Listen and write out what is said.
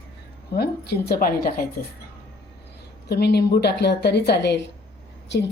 म्हणून चिंच पाणी टाकायचं असतं. तुम्ही निंबू टाकलं तरी चालेल. चिंच.